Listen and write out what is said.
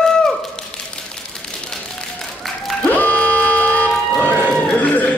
Okay, here's the thing.